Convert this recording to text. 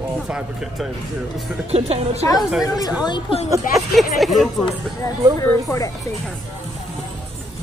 All type of container chips. Container chips. I was literally only pulling a basket and I Bloopers. Record at the same time.